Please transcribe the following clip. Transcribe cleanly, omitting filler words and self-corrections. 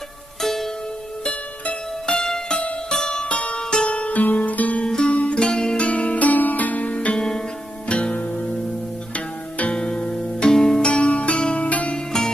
(no speech)